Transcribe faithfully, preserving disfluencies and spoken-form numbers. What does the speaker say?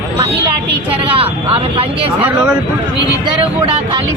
మహిళా టీచర్గా ఆమె పనిచేశారు. వీరిద్దరూ కూడా కలిసి.